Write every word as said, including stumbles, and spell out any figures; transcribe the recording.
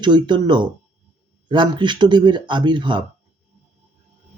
চৈতন্য রামকৃষ্ণদেবের আবির্ভাব।